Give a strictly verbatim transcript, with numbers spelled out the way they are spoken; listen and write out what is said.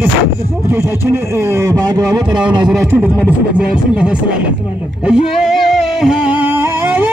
ልጆቻችን በአግባቡ ጥላውን አዙራችሁ እንድትመልሱ በእግዚአብሔር ስም እናሳስባለን። እዮሃ።